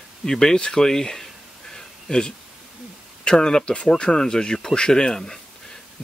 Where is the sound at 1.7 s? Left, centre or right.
Centre.